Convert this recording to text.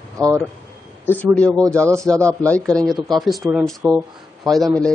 और इस वीडियो को ज़्यादा से ज़्यादा आप लाइक करेंगे तो काफ़ी स्टूडेंट्स को फ़ायदा मिलेगा।